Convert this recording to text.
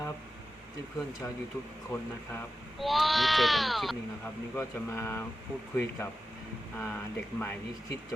บเพื่อนๆชาว YouTube ทุกคนนะครับ นี่เจอกันอีกคลิปหนึ่งนะครับ นี่ก็จะมาพูดคุยกับ เด็กใหม่ที่คิดจะ